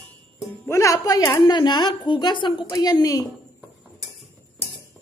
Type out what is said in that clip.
Wala pa yan, anak. Hugasan ko pa yan eh.